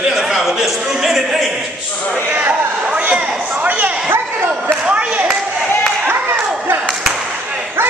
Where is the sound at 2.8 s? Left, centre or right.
Right.